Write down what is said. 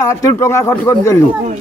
ହାତରୁ ଟଙ୍କା ଖର୍ଚ୍ଚ କରିଦେଲୁ।